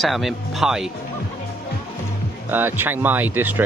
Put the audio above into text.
I'm in Pai, Chiang Mai district.